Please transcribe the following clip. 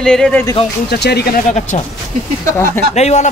ले रहे थे, दिखाऊं कौन सा चेरी कलर का कच्चा नहीं वाला।